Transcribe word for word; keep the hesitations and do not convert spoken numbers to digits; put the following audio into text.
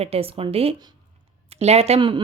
పెట్టేసుకోండి. లేకపోతే.